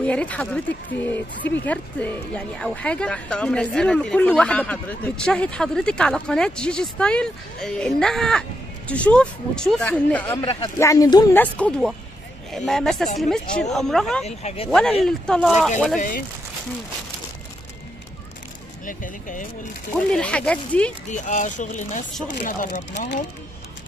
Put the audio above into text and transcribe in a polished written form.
ويا ريت حضرتك تسيبي كارت يعني أو حاجة تحت أمرك، أنا ننزله لكل تليفوني مع واحدة حضرتك. بتشاهد حضرتك على قناة جيجي ستايل، انها تشوف وتشوف ان تحت أمر حضرتك. يعني دول ناس قدوة، ما استسلمتش لامرها ولا الحاجات أهي. للطلاق ولا لك إيه، لك إيه. كل الحاجات دي. دي شغل ناس، شغل إحنا دربناهم.